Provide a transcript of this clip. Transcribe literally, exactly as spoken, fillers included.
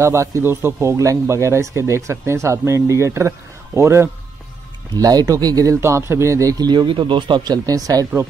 बाकी दोस्तों fog lamp वगैरह इसके देख सकते हैं, साथ में इंडिकेटर और लाइटों की ग्रिल तो आप सभी ने देख ही ली होगी। तो दोस्तों आप चलते हैं साइड प्रोफाइल।